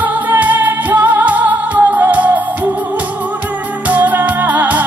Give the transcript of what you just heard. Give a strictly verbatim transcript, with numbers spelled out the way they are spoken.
내 곁으로 부르노라.